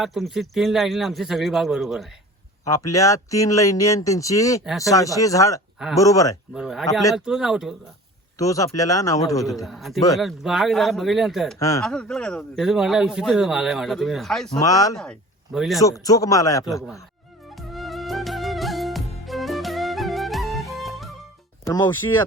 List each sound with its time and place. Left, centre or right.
0.0 s speech: centre
2.6 s speech: centre
6.5 s speech: centre
8.4 s speech: centre
9.5 s speech: centre
15.8 s speech: centre
17.6 s music: centre
21.6 s speech: centre